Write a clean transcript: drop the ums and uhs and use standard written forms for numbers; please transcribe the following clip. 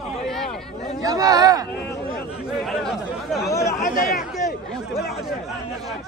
يا ماهر، ولا حدا يحكي ولا حدا.